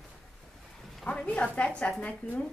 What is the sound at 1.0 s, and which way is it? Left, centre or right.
A woman's voice, centre.